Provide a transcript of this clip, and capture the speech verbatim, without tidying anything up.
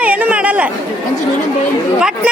ಏನು ಮಾಡಲ್ಲ. ಪಟ್ನ.